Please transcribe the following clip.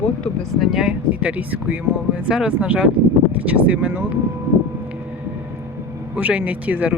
Роботу без знання італійської мови. Зараз, на жаль, ті часи минули. Уже й не ті.